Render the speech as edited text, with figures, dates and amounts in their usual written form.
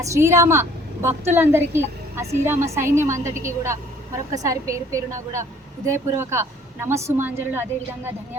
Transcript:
శ్రీరామ భక్తులందరికీ, ఆ శ్రీరామ సైన్యం అంతటికీ కూడా మరొక్కసారి పేరు పేరున కూడా హృదయపూర్వక నమస్సుమాంజలు, అదేవిధంగా ధన్యవాదాలు.